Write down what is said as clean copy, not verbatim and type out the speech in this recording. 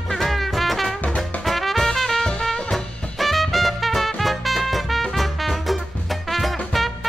(no speech)